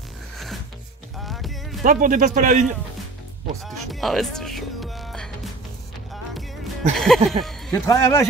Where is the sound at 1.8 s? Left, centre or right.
Right.